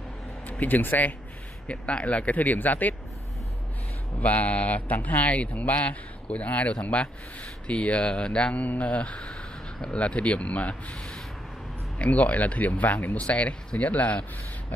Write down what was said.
Thị trường xe hiện tại là cái thời điểm ra Tết và tháng 2 đến tháng 3, cuối tháng 2 đầu tháng 3 thì đang là thời điểm mà em gọi là thời điểm vàng để mua xe đấy. Thứ nhất là